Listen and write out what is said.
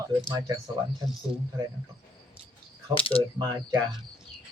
เกิดมาจากสวรรค์ชั้นสูงเท่าไหร่นะครับ เขาเกิดมาจาก